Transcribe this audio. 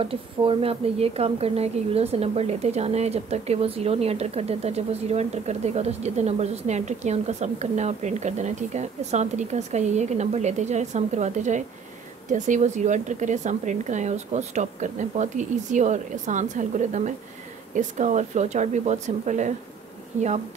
44 में आपने ये काम करना है कि यूज़र से नंबर लेते जाना है जब तक कि वो ज़ीरो नहीं एंटर कर देता। जब वो ज़ीरो एंटर कर देगा तो जितने नंबर उसने एंटर किया उनका सम करना है और प्रिंट कर देना है, ठीक है। आसान तरीका इसका यही है कि नंबर लेते जाएँ, सम करवाते जाएँ, जैसे ही वो ज़ीरो एंटर करे सम प्रिंट कराएँ और उसको स्टॉप कर दें। बहुत ही ईजी और आसान सा एल्गोरिदम है इसका, और फ्लो चार्ट भी बहुत सिंपल है। ये आप।